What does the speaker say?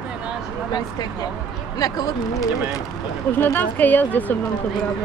Maliska kde? Na Už na dámskej jazde som vám to vravela.